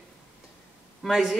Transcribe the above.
Mas